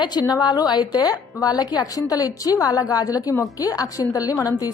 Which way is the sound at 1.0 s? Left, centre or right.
Left.